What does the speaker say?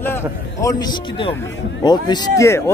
62 deyapmiz. 62.